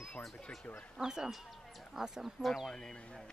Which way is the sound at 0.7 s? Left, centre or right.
Left.